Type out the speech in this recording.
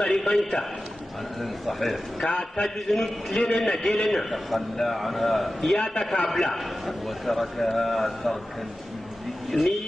Tariqa in ta. عن صحيح. K'a ta dusukun tilennen na, jɛlen na. تخلى عنها. I y'a ta k'a bila. وتركها تركا كليا. N'i.